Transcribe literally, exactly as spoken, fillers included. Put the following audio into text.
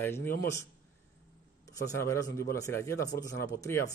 Ισραηλινοί όμως προσπάθησαν να περάσουν την μπάλα στη ρακέτα, φόρτωσαν από τρία.